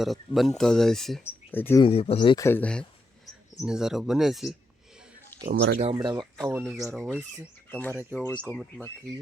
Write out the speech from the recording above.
બનતો જાય છે, પછી ધીમે ધીમે પાછો દેખાઈ જાય. નજારો બને છે. તો અમારા ગામડામાં આવો નજારો હોય છે. તમારે કેવો હોય કોમેન્ટમાં કહીએ.